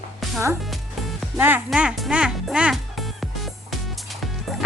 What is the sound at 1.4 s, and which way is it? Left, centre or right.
Speech, centre.